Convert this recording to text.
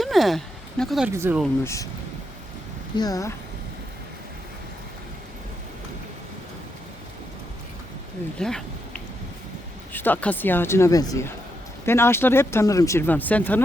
Değil mi? Ne kadar güzel olmuş. Ya. Böyle. Şu da akasya ağacına benziyor. Ben ağaçları hep tanırım Şirvan. Sen tanır